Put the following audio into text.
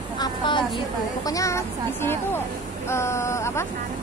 Apa gitu. Pokoknya di sini tuh apa?